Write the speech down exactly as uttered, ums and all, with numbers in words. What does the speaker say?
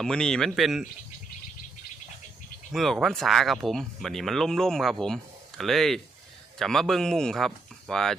มื้อนี้มันเป็น มื้อออกพรรษาครับผมบัดนี้มันล่มๆครับผมก็เลย จะมาเบิ่งมุ้งครับว่า